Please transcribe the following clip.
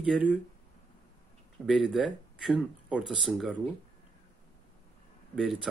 Gerü, beride kün ortasıngaru, beri.